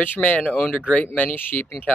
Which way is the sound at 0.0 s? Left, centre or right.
Left.